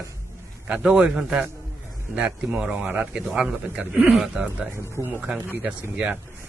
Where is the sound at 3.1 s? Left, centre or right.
Centre.